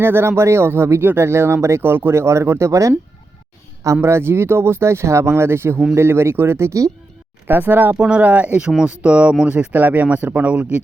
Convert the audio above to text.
নাম্বারে অথবা video title নাম্বারে কল করে অর্ডার করতে পারেন। আমরা জীবিত অবস্থায় সারা বাংলাদেশে হোম ডেলিভারি করে থাকি। তাছাড়া আপনারা এই সমস্ত মনোসেক্স তেলাপিয়া মাছের পোনাগুলো কি